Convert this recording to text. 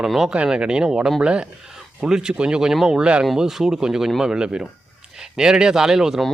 நோக்கம் என்ன கேட்டிங்கன்னா, உடம்புல குளிர்ச்சி கொஞ்சம் கொஞ்சமாக உள்ளே இறங்கும்போது சூடு கொஞ்சம் கொஞ்சமாக வெளில போயிடும். நேரடியாக தலையில் ஊற்றுனோம்னா.